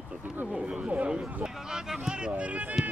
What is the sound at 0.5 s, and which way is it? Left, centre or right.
Speech, right.